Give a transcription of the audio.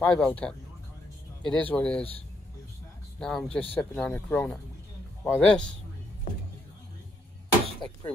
5 out of 10. It is what it is. Now I'm just sipping on a Corona. While this is like pretty